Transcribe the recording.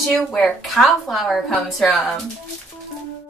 You where cauliflower comes from.